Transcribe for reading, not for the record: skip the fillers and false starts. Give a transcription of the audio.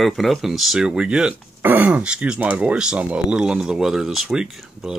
Open up and see what we get. Excuse my voice, I'm a little under the weather this week, but